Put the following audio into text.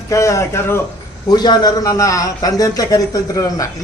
ಕೆಲವು ಪೂಜಾನರು ನನ್ನ ತಂದೆ ಅಂತ ಕರೀತಿದ್ರು ನನ್ನ.